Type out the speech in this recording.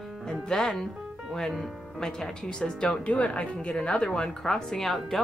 And then when my tattoo says don't do it, I can get another one crossing out don't.